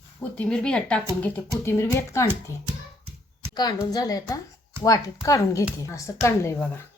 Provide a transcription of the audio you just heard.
कोथिंबीर बी ह्यात टाकून घेते. कोथिंबीर बी ह्यात काढते. कांडून झालंय, आता वाटीत काढून घेते. असं काढलंय बघा.